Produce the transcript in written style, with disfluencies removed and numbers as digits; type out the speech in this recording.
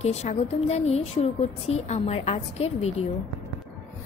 স্বাগতম জানিয়ে শুরু করছি আমার আজকের ভিডিও।